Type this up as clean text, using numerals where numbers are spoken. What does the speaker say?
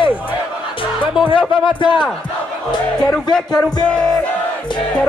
Vai morrer ou vai matar? Quero ver, quero ver. Quero.